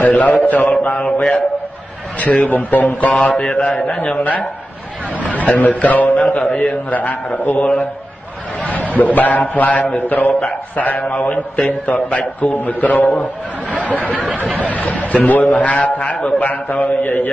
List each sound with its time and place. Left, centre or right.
0.0 s a man's voice: left
2.5 s a man's voice: left
3.1 s a man's voice: left
8.9 s a man's voice: left